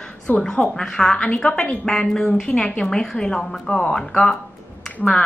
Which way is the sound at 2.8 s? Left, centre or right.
Centre.